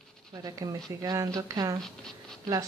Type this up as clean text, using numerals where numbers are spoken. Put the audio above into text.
Para que me siga dando acá la